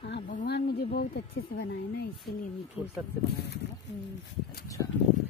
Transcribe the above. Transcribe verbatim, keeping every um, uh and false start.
हाँ, भगवान मुझे बहुत अच्छे से बनाए ना, इसीलिए मैं फुर्सत से बनाए हैं। हम्म। अच्छा।